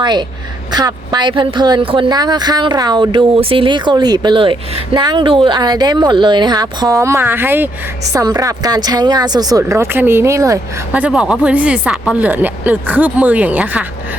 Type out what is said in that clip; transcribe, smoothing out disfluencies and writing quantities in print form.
ขับไปเพลินๆ คนนั่งข้างๆเราดูซีรีส์เกาหลีไปเลย นั่งดูอะไรได้หมดเลยนะคะ พร้อมมาให้สำหรับการใช้งานสุดๆ รถคันนี้นี่เลยมันจะบอกว่าพื้นที่ศีรษะปอนเหลือเนี่ยหรือคืบมืออย่างเงี้ยค่ะ